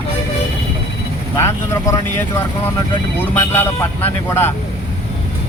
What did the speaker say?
రామచంద్రపురం నియోజకవర్గంలో ఉన్నటువంటి 3 మండలాల పట్టణాన్ని కూడా.